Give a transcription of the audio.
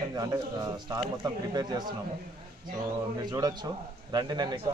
అంటే స్టార్ మొత్తం ప్రిపేర్ చేస్తున్నాము. సో మీరు చూడొచ్చు, రండి. నేను.